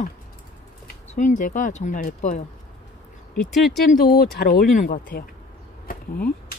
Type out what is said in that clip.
소인재가 정말 예뻐요. 리틀 잼도 잘 어울리는 것 같아요. 이렇게.